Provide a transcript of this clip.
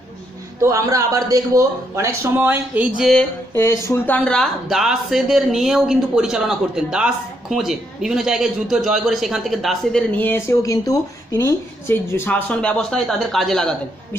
তো আমরা আবার দেখব অনেক সময় এই যে সুলতানরা দাসেদের নিয়েও কিন্তু পরিচালনা করতেন, দাস খোঁজে বিভিন্ন জায়গায় যুদ্ধ জয় করে সেখান থেকে দাসেদের নিয়ে এসেও কিন্তু তিনি সেই শাসন ব্যবস্থায় তাদের কাজে লাগাতেন।